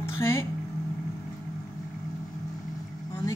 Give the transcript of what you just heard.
Entrée en.